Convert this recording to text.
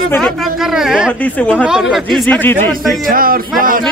कर रहे हैं। से वहाँ तक। जी जी जी जी। शिक्षा और स्वास्थ्य।